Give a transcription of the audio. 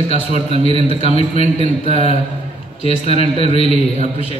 కష్టపడుతున్నాం. మీరు ఇంత కమిట్మెంట్ ఇంత చేస్తున్నారంటే రియలీ అప్రిషియేట్.